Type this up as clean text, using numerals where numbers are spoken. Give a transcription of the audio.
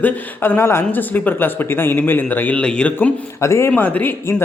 அதனால் 5 sleeper class பெட்டி தான் இனிமேல் இந்த ரயிலில் இருக்கும். அதே மாதிரி இந்த